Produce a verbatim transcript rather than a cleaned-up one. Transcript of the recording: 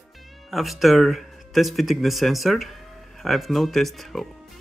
After test fitting the sensor, I've noticed, oh,